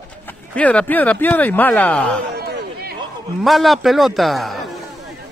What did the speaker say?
Piedra, piedra, piedra y mala. Mala pelota.